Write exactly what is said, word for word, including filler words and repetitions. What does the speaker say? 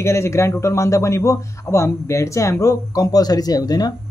चाहिँ grand total मान्दा पनि भयो। अब हाम भ्याट चाहिँ हाम्रो कम्पलसरी चाहिँ हुँदैन।